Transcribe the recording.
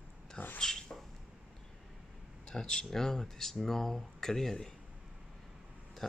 Touch. Touching. Oh, this more clearly.